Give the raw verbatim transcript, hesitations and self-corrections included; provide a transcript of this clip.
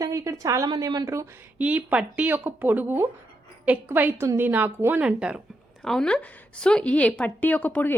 ఇక్కడ చాలామంది ఏమంటారు, ఈ పట్టి యొక్క పొడుగు ఎక్కువైతుంది నాకు అని అంటారు, అవునా? సో ఈ పట్టి యొక్క పొడుగు.